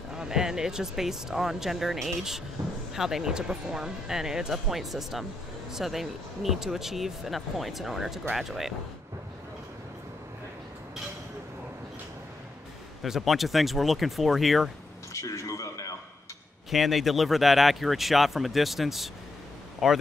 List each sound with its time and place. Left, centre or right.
0.1 s speech: centre
13.0 s speech: centre
15.1 s a sound: left
16.7 s speech: centre